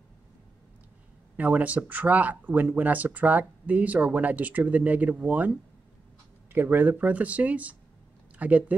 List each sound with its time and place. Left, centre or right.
1.3 s speech: centre